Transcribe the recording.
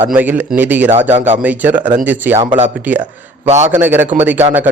அண்மையில் நிதி இராஜாங்க அமைச்சர் ரஞ்சித் சியம்பலாபிட்டிய வாகன இறக்குமதிக்கான